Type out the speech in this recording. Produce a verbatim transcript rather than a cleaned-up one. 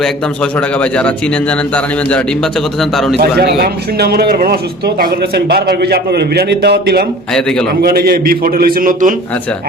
একদম ছয়শো টাকা ভাই। যারা চিনেন জানেন তারা নেবেন, যারা ডিম বাচ্চা করতে চান তারাও নিতে পারেন, নাকি ভাই? ভাই, যারা দাম শূন্য মনে করবেন অসুস্থ, তাদের কাছে আমি বারবার কইছি আপনাদের বিরিয়ানির দাওয়াত দিলাম। আয়াতে গেল। আমি ওখানে গিয়ে বিফ হোটেল হইছে নতুন। আচ্ছা।